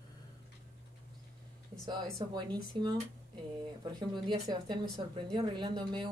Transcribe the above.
Eso es buenísimo. Por ejemplo, un día Sebastián me sorprendió arreglándome.